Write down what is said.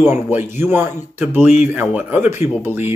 On what you want to believe and what other people believe.